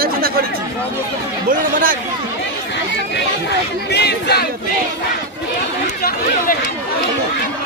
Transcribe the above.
चिंता करै छी बोलू ने बना।